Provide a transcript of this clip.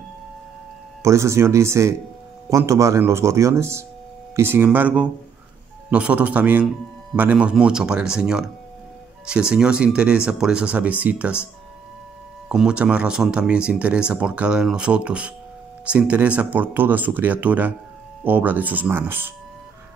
Por eso el Señor dice, ¿cuánto valen los gorriones? Y sin embargo, nosotros también valemos mucho para el Señor. Si el Señor se interesa por esas avecitas, con mucha más razón también se interesa por cada uno de nosotros, se interesa por toda su criatura, obra de sus manos.